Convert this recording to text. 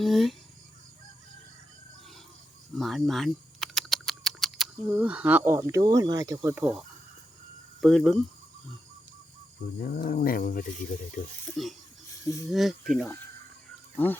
ย หมานหมาน เออ หาอ้อมจนว่าจะค่อยพ้อ เปิดเบิ่ง เปิดยังแน่มันก็จะสิก็ได้ตัว เออ พี่น้อง เอา